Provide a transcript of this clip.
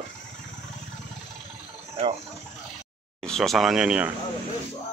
Ayo. Suasananya ini ya.